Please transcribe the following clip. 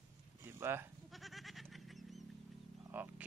Diba? Okay.